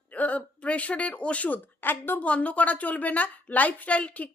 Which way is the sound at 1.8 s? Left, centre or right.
Left.